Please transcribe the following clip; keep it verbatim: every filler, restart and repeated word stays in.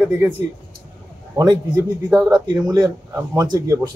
দেখেছি অনেক বিজেপি বিধায়করা তৃণমূলের মঞ্চে গিয়ে বসে।